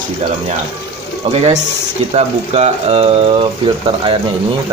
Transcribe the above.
Di dalamnya. Oke guys, kita buka filter airnya ini.